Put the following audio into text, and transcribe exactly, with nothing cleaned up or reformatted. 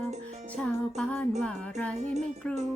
ชาวบ้านว่าไรไม่กลั